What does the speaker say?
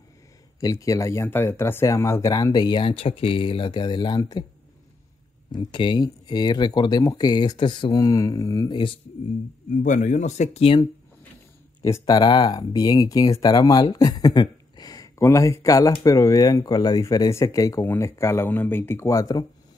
El que la llanta de atrás sea más grande y ancha que la de adelante. Ok, recordemos que este es, bueno, yo no sé quién estará bien y quién estará mal con las escalas, pero vean con la diferencia que hay con una escala 1 en 24.